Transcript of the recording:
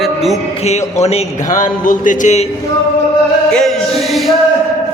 দুঃখে অনেক গান বলতেছে। এই।